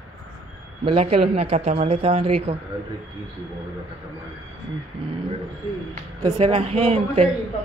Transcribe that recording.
¿Verdad que los nacatamales estaban ricos? Estaban riquísimos los nacatamales. Entonces la gente.